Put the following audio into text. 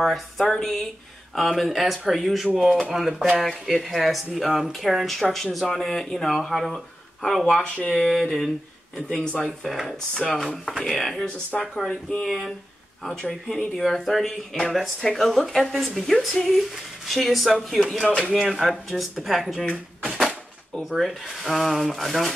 DR30. And as per usual, on the back it has the care instructions on it, you know, how to wash it and things like that. So yeah, here's the stock card again. Outre Penny DR30, and let's take a look at this beauty. She is so cute. You know, again, I just the packaging over it. I don't